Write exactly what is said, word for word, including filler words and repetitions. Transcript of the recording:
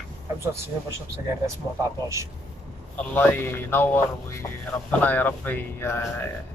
خمسة وتسعين بشرب سجاير رسمي ما قطعتهاش. الله ينور وربنا يا رب. ي-.